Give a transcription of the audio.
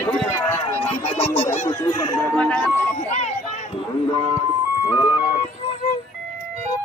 Nampaknya mengganggu kiper dari. Bola.